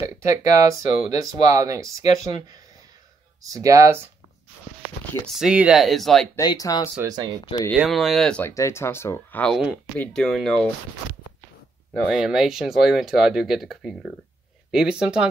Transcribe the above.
Tech guys. So this is why I think sketching. So guys, you can see that it's like daytime, so it's ain't 3 a.m. like that. It's like daytime, so I won't be doing no animations later until I do get the computer. Maybe sometime.